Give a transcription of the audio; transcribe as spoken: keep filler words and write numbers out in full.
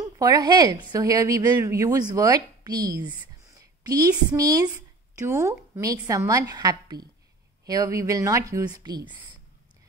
For a help. So here we will use word please. Please means to make someone happy. Here we will not use please.